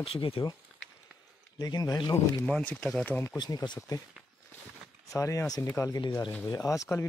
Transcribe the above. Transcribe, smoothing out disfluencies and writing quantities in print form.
चुके थे वो, लेकिन भाई लोगों की मानसिकता का तो हम कुछ नहीं कर सकते। सारे यहाँ से निकाल के ले जा रहे हैं भाई। आजकल भी।